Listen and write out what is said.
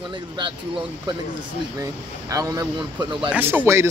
When niggas rap too long, you put niggas to sleep, man. I don't ever want to put nobody to sleep. That's a way to